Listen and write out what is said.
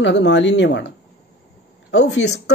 അത് മാലിന്യമാണ്. ഔ ഫിസ്ഖ.